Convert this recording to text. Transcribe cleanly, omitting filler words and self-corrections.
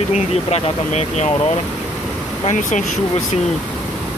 Um dia pra cá também aqui em Aurora, mas não são chuvas assim.